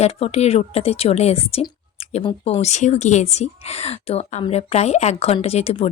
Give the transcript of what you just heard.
এয়ারপোর্টের রোডটাতে চলে এসেছি এবং পৌঁছেও গিয়েছি। তো আমরা প্রায় 1 ঘন্টা যেহেতু।